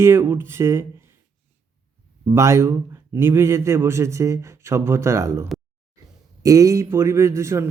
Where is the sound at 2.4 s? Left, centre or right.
Right.